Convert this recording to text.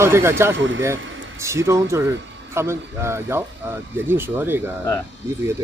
这个家属里面，其中就是他们眼镜蛇这个女子乐队。